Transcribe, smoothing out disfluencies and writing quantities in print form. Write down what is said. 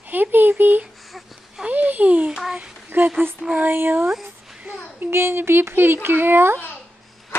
Hey, baby. Hey. You got the smiles. You're gonna be a pretty girl.